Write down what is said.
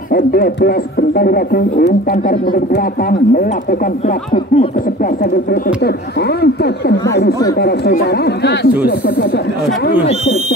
12 kembali lagi umpan tarik menjadi belakang, melakukan gerak tubuh kesebelasan dari Purwokerto, angkat kembali saudara-saudara. Aduh.